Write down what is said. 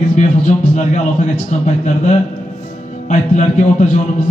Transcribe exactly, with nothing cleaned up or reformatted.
Behruzjon bizlarga aloqaga chiqqan paytlarida aytdilarki, otajonimizni.